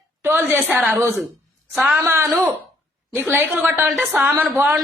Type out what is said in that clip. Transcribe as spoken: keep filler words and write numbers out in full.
Troll చేశారు ఆ రోజు. సామాను నీకు లైకులు కొట్టాలంటే సామాను బాగుండాలి.